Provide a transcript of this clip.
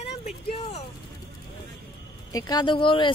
एक आध गो।